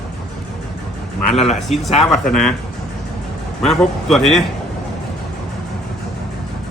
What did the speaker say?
มาแล้วล่ะสินสาวัฒนา มาพบตรวจทีนี้